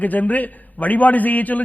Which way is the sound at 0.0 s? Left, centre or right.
Left.